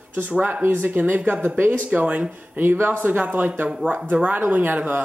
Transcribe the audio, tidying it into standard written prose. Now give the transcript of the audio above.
Just rap music, and they've got the bass going, and you've also got the rattling out of